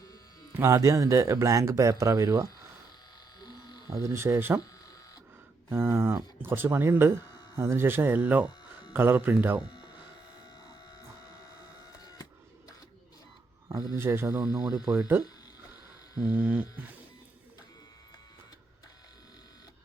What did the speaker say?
ആദ്യം അതിന്റെ ബ്ലാങ്ക് പേപ്പറാണ് വരിക. അതിനുശേഷം കുറച്ച് പണിയുണ്ട്. അതിനുശേഷം യെല്ലോ കളർ പ്രിന്റാവും. അതിനുശേഷം അത് ഒന്നും കൂടി പോയിട്ട്.